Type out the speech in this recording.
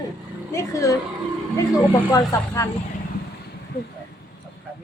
นี่คืออุปกรณ์สำคัญ สำคัญ